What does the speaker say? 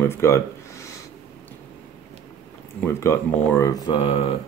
We've got more of